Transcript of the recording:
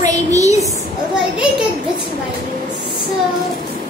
Rabies. Although I did get bitten by you, so.